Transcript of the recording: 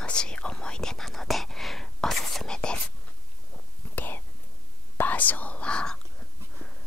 しい思い出なのでおすすめです。で、場所は。